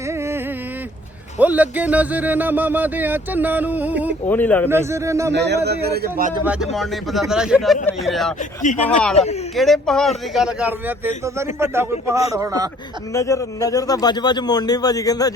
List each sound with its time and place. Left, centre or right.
0.1 s a sound: centre
1.4 s speech: centre
4.3 s a man's voice: centre
4.7 s a man's voice: centre
5.3 s a man's voice: right
6.4 s speech: centre
8.4 s speech: left
8.8 s a man's voice: centre
13.1 s a man's voice: centre